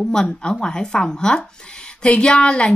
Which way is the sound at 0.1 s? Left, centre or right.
Centre.